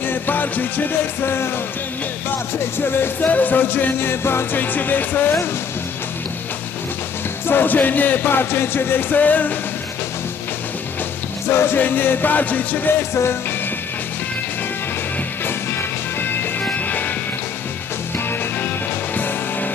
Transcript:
Bardziej ciebie chcę. Codziennie bardziej ciebie chcę. Codziennie bardziej ciebie chcę. Codziennie bardziej ciebie chcę. Codziennie bardziej ciebie chcę.